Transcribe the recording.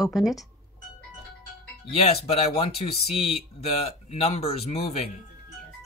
Open it. Yes, but I want to see the numbers moving.